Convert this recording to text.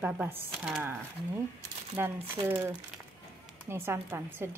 Babas. Ha, ni dan ni santan.